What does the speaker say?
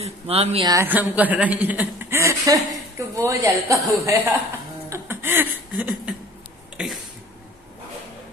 मामी आराम कर रही है तो बोझ हल्का हो गया।